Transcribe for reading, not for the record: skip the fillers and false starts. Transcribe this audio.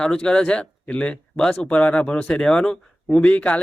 સારું જ કરે છે. એટલે બસ ઉપરવાળા ભરોસે રહેવાનું. હું બી કાલે.